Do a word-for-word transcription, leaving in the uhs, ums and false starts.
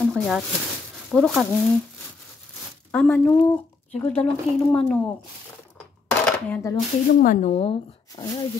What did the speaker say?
Ano kaya ito? Puro karne. Ah, manok. Siguro dalawang kilong manok. Ayan, dalawang kilong manok. Ay,